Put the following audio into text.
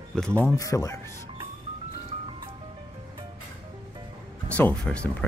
with long fillers. So first impression.